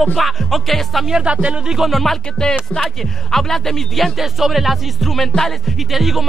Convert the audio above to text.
Pa, aunque esta mierda te lo digo normal que te estalle. Hablas de mis dientes sobre las instrumentales y te digo.